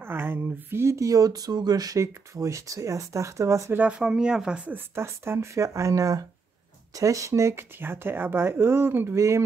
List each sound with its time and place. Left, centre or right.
0.0 s speech: right
2.0 s speech: right
3.7 s speech: centre
4.9 s speech: right